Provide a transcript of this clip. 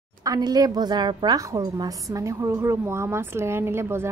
আনিলে বজাৰৰ পৰা সৰু মাছ, মানে সৰু সৰু মোৱা মাছ লৈ আনিলে বজাৰৰ।